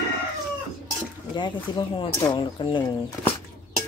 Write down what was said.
ยายก็สิมาห่อตองแล้วก็นึ่ง